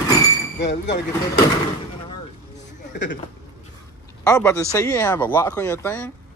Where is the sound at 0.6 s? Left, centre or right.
Left.